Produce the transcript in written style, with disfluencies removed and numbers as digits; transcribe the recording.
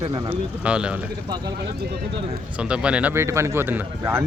అవులే అవులే. సొంత పనేనా బయటి పనికి పోతున్నా?